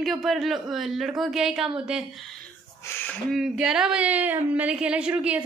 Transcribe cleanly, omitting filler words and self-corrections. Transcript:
के ऊपर लड़कों के क्या ही काम होते हैं। 11 बजे मैंने खेलना शुरू किया।